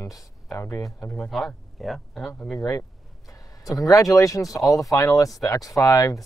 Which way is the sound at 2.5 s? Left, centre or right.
Left.